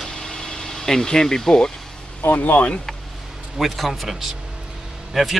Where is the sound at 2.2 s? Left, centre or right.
Left.